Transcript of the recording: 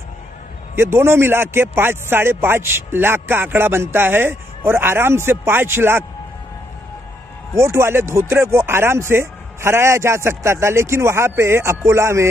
ये दोनों मिला के 5-5.5 लाख का आंकड़ा बनता है और आराम से 5 लाख वोट वाले धोत्रे को आराम से हराया जा सकता था। लेकिन वहां पे अकोला में।